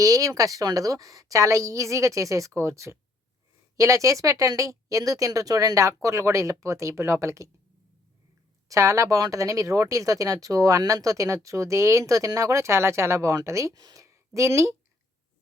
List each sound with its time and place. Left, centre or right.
0.0 s speech: right
8.7 s speech: right